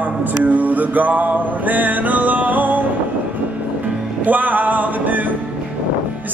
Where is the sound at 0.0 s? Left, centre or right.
Right.